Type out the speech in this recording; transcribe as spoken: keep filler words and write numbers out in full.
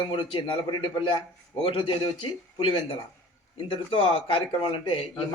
మూడు వచ్చి నలపరెడ్డిపల్లె, ఒకటో తేదీ వచ్చి పులివెందుల. ఇంతటితో ఆ కార్యక్రమాలు అంటే ఈ.